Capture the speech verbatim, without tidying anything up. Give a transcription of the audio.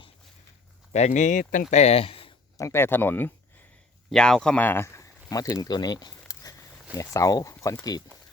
แปลงนี้ตั้งแต่ตั้งแต่ถนน ยาวเข้ามามาถึงตัวนี้ เนี่ยเสาคอนกรีต